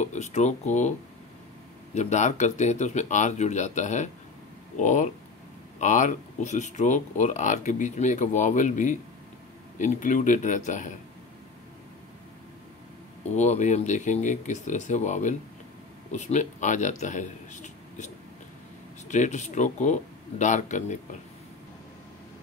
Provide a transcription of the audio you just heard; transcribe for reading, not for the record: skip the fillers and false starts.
Stroke को जब dark करते हैं तो उसमें आर जुड़ जाता है और आर उस स्ट्रोक और आर के बीच में एक वॉवेल भी इंक्लूडेड रहता है। वो अभी हम देखेंगे किस तरह से वॉवेल उसमें आ जाता है स्ट्रेट स्ट्रोक को डार्क करने पर।